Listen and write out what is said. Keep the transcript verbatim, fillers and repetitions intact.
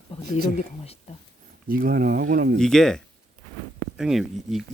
아, 근데 이런 게 더 맛있다. 이거 하나 하고 나면 이게 형님 이, 이-